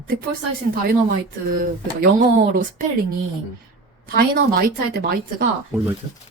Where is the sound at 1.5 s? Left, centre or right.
Right.